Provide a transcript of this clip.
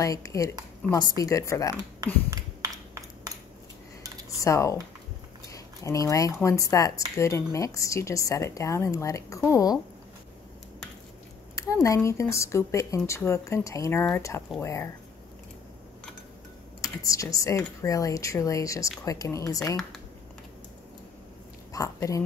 Like, it must be good for them. So anyway, once that's good and mixed, you just set it down and let it cool. And then you can scoop it into a container or a Tupperware. It really, truly is just quick and easy. Pop it in.